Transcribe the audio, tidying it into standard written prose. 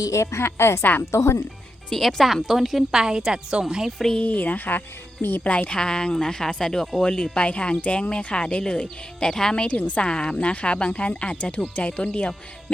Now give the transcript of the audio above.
CF 5 3ต้น CF 3ต้นขึ้นไปจัดส่งให้ฟรีนะคะ มีปลายทางนะคะ สะดวกโอนหรือปลายทางแจ้งแม่ค้าได้เลย แต่ถ้าไม่ถึง 3 นะคะ บางท่านอาจจะถูกใจต้นเดียว